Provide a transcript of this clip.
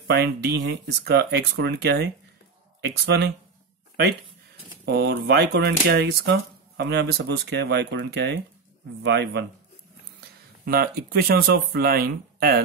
Point D है, इसका x coordinate क्या है, x1 है, राइट। और वाई कोऑर्डिनेट क्या है इसका, हमने यहाँ पे सपोज किया है वाई कोऑर्डिनेट क्या है, y1। Now equations of line L।